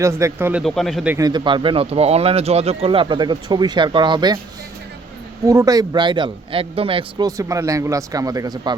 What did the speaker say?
দেখতে হলে দোকানে এসে দেখে নিতে পারবেন, অথবা অনলাইনে যোগাযোগ করলে আপনাদেরকে ছবি শেয়ার করা হবে। পুরোটাই ব্রাইডাল, একদম এক্সক্লুসিভ মানে লেহেঙ্গাগুলো আজকে আমাদের কাছে পাবেন।